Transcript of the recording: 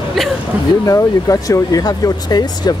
You know, you have your taste, you have